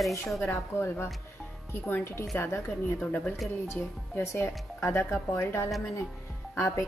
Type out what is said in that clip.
Ratio अगर आपको हलवा की क्वांटिटी ज़्यादा करनी है तो डबल कर लीजिए। जैसे आधा कप ऑयल डाला मैंने, आप 1